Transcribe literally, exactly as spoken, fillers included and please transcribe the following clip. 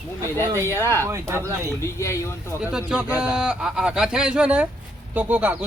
હું મેલ્યા તા યાર, આ કોઈ આ બધા ભૂલી ગયા ઈવન તો. એ તો ચોક આ- આઘા થયા છો ને તો કોક આગું.